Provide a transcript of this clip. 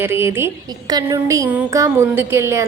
జరిగేది. ఇక్కడ నుండి ఇంకా ముందుకెళ్ళే.